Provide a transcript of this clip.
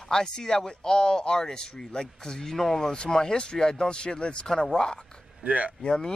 I see that with all artistry, like, cause you know, so my history, I done shit that's kind of rock. Yeah. You know what I mean?